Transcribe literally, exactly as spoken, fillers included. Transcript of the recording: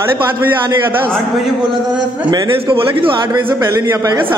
साढ़े पाँच बजे आने का था। आठ बजे बोला था ना इसने। मैंने इसको बोला कि तू आठ बजे से पहले नहीं आ पाएगा।